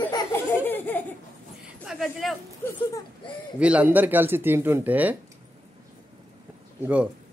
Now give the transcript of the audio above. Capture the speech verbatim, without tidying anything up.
వీళ్ళందరు కలిసి తింటుంటే గో.